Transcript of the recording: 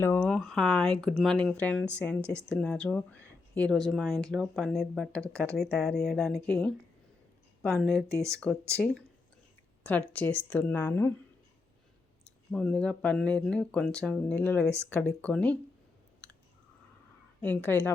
Hello, hi, good morning friends. ఏం చేస్తున్నారు? ఈరోజు మా ఇంట్లో పన్నీర్ బటర్ కర్రీ తయారు చేయడానికి పన్నీర్ తీసుకొచ్చి కట్ చేస్తున్నాను. ముందుగా పన్నీర్ని కొంచెం నీళ్ళలో వేసి కడుక్కొని ఇంకా ఇలా.